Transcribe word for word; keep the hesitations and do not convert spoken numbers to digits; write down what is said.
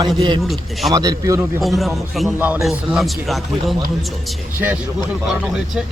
দিয়ে মূল উদ্দেশ্য। আমাদের প্রিয় নবী হযরত মুহাম্মদ ওমরা বুকিং সাল্লাল্লাহু আলাইহি ও হজ সাল্লামকে প্রাক নিবন্ধন চলছে। শেষ গোসল করানো হয়েছে।